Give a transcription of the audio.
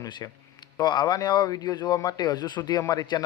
છે. તો આવા ને આવા વીડિયો જોવા માટે હજુ સુધી અમારી ચેનલ.